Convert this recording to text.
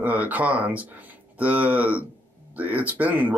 Cons, it's been